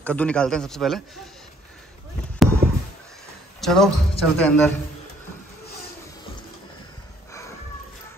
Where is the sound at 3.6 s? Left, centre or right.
Centre.